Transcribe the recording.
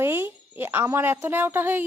এই আমার এত ন্যাওটা হয়ে।